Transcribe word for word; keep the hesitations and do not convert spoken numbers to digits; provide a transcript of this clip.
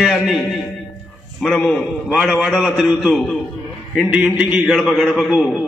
మనము వాడవాడలా తిరుగుతూ ఇంటి ఇంటికి గడప గడపకు.